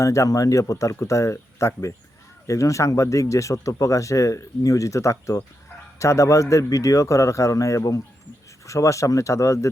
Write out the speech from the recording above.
জানমালের নিরাপত্তার কোথায় থাকবে? একজন সাংবাদিক যে সত্য প্রকাশে নিয়োজিত থাকতো, চাঁদাবাজদের ভিডিও করার কারণে এবং সবার সামনে চাঁদাবাজদের।